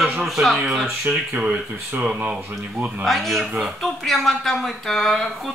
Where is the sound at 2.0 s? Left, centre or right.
Centre.